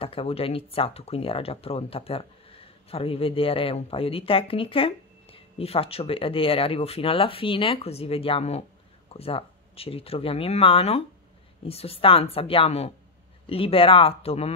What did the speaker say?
Che avevo già iniziato, quindi era già pronta per farvi vedere un paio di tecniche. Vi faccio vedere, arrivo fino alla fine, così vediamo cosa ci ritroviamo in mano. In sostanza abbiamo liberato man